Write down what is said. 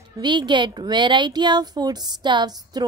We get variety of foodstuffs through.